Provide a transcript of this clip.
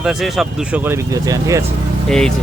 আছে, সব 200 করে বিক্রি হচ্ছে, ঠিক আছে। এই যে।